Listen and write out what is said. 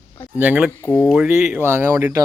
ഞങ്ങൾ കോഴി വാങ്ങാൻ വേണ്ടിയിട്ടാണ്.